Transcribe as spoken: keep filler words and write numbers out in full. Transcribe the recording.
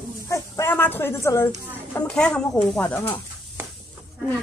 哎，把俺妈推到这儿，咱们看他们红花的哈。嗯。